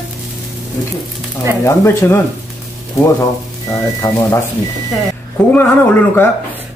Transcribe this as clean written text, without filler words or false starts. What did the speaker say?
이렇게 양배추는 구워서 잘 담아놨습니다. 네. 고구마 하나 올려놓을까요?